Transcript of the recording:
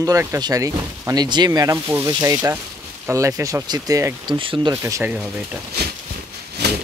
সুন্দর একটা শাড়ি, মানে যে ম্যাডাম পরবে শাড়িটা তার লাইফে সবচেয়ে একদম সুন্দর একটা শাড়ি হবে এটা।